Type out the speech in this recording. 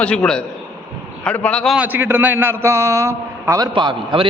வச்சுக்கூடாது. அப்படி பழக்கமாக வச்சுக்கிட்டு இருந்தால் என்ன அர்த்தம்? அவர் பாவி. அவர்.